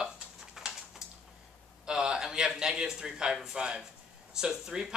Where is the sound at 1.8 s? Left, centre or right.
Centre.